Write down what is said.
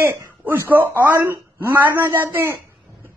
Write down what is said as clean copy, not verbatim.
उसको और मारना चाहते हैं।